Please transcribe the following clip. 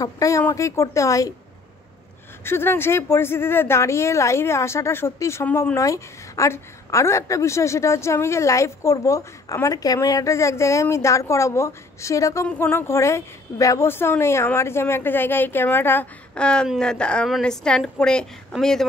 সবটাই আমাকেই করতে হয়। সুতরাং সেই পরিস্থিতিতে দাঁড়িয়ে লাইভে আসাটা সত্যিই সম্ভব নয়। আর আরও একটা বিষয়, সেটা হচ্ছে আমি যে লাইভ করব, আমার ক্যামেরাটা যে এক জায়গায় আমি দাঁড় করাবো সেরকম কোনো ঘরে ব্যবস্থাও নেই আমার, যে আমি একটা জায়গায় ক্যামেরাটা মানে স্ট্যান্ড করে আমি যে।